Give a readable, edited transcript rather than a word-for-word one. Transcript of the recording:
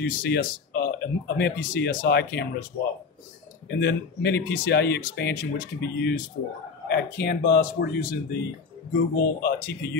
use a MiPCSI camera as well. And then mini PCIe expansion, which can be used for add CAN bus. We're using the Google TPU.